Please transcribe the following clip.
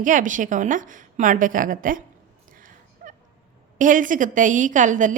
ಅಭಿಷೇಕವನ್ನು ಮಾಡಬೇಕಾಗತ್ತೆ. ಎಲ್ಲಿ ಸಿಗುತ್ತೆ ಈ ಕಾಲದಲ್ಲಿ?